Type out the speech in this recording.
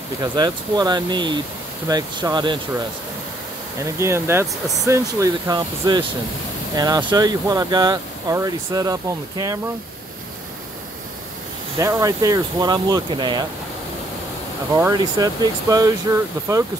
because that's what I need to make the shot interesting. And again, that's essentially the composition. And I'll show you what I've got already set up on the camera. That right there is what I'm looking at. I've already set the exposure, the focus